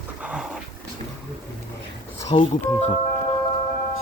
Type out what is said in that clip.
459 평사.